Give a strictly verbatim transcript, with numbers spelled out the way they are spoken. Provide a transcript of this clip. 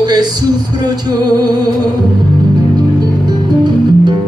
Que sufro yo.